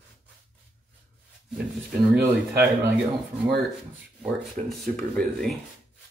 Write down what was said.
I've just been really tired when I get home from work. Work's been super busy.